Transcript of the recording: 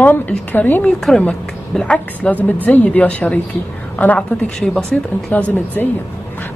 الكريم يكرمك، بالعكس لازم تزيد يا شريكي. أنا أعطيتك شيء بسيط، أنت لازم تزيد.